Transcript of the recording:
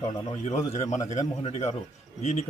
ఉన్నాను. ఈరోజు మన జగన్మోహన్ రెడ్డి గారు దీనికి.